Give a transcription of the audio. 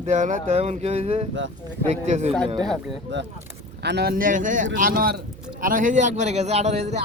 দেয়া না তেমন কি হয়েছে দেখতেছি। আনোয়ার নিয়ে গেছে, আনোয়ার আনোয়ার হেজি একবারে গেছে, আনোয়ার হেজি।